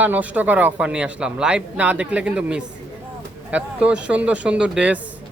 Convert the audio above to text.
নষ্ট করা অফার নিয়ে আসলাম, লাইভ না দেখলে কিন্তু মিস। এত সুন্দর সুন্দর ড্রেস।